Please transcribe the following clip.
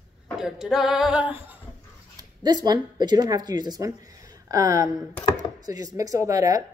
Da, da, da. This one, but you don't have to use this one. So just mix all that up.